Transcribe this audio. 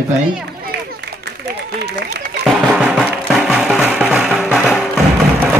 आहे.